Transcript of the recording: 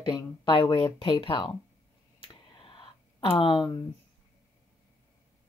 By way of PayPal.